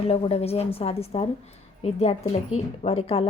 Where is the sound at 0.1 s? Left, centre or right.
Left.